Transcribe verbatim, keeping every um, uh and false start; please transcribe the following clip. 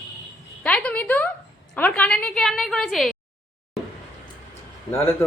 তাই তো মিতু, আমার কানে নিয়ে কে অন্যায় করেছে? নাহলে তো।